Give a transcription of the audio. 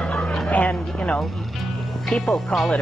And, you know, people call it